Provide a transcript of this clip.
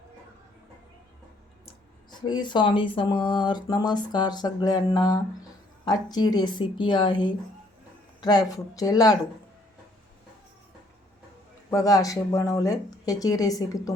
श्री स्वामी समर्थ. नमस्कार सगळ्यांना. आजची रेसिपी आहे ड्रायफ्रूटचे लाडू. बघा असे बनवले. ह्याची रेसिपी.